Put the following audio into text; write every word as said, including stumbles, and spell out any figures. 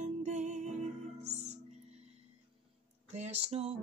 This. There's no